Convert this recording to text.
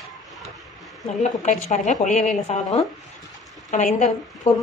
நல்லா குக் ஆகிடுச்சு பாருங்கள், பொழியவே இல்லை சாதம். நம்ம எந்த பொருள்.